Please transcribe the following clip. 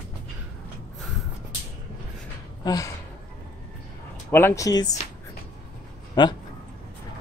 Walang cheese. Huh?